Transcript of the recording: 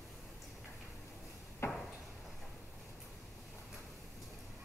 (no speech)